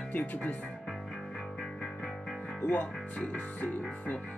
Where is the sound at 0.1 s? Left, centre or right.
Left.